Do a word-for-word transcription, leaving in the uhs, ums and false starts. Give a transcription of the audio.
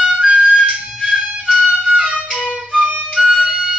(no speech)